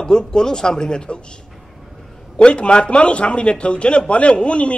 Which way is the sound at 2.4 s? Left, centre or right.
Left.